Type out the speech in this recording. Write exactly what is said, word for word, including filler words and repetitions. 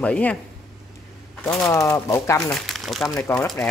Mỹ ha. Có uh, bộ câm nè, bộ câm này còn rất đẹp.